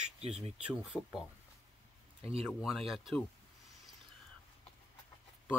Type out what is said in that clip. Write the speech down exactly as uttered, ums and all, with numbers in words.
Gives me two football. I needed one, I got two.